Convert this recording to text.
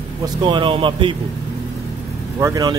What's going on, my people? Working on